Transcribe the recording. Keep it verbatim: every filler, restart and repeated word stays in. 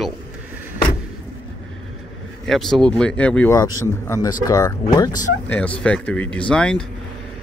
Absolutely every option on this car works as factory designed.